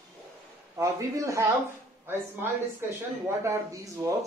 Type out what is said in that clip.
We will have a small discussion what are these verbs.